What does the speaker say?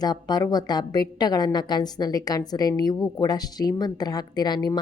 ಪರ್ವತ ಬೆಟ್ಟಗಳನ್ನು ಕನಸಿನಲ್ಲಿ ಕಾಣಿಸಿದ್ರೆ ನೀವು ಕೂಡ ಶ್ರೀಮಂತರಾಗ್ತೀರಾ. ನಿಮ್ಮ.